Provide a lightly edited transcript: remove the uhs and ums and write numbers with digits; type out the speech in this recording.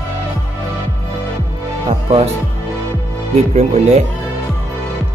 Tapos, whipped cream uli.